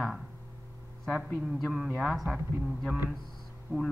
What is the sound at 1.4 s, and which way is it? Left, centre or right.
Speech, centre.